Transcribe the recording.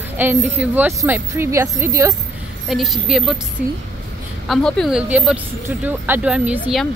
And if you've watched my previous videos, then you should be able to see. I'm hoping we'll be able to do Adwa Museum.